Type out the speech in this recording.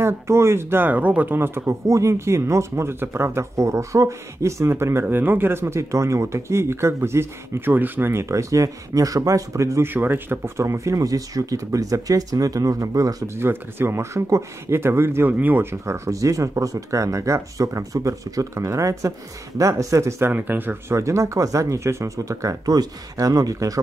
То есть, да, робот у нас такой худенький, но смотрится, правда, хорошо. Если, например, ноги рассмотреть, то они вот такие, и как бы здесь ничего лишнего нету. А если я не ошибаюсь, у предыдущего Рэтчета по второму фильму здесь еще какие-то были запчасти, но это нужно было, чтобы сделать красивую машинку, и это выглядело не очень хорошо. Здесь у нас просто вот такая нога, все прям супер, все четко, мне нравится. Да, с этой стороны, конечно, все одинаково, задняя часть у нас вот такая. То есть, ноги, конечно,